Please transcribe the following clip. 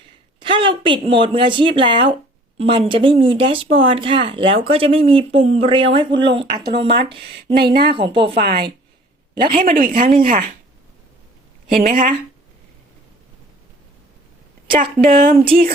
ถ้าเราปิดโหมดมืออาชีพแล้ว มันจะไม่มีแดชบอร์ดค่ะ แล้วก็จะไม่มีปุ่มเรียวให้คุณลงอัตโนมัติในหน้าของโปรไฟล์ แล้วให้มาดูอีกครั้งหนึ่งค่ะ เห็นไหมคะ จากเดิมที่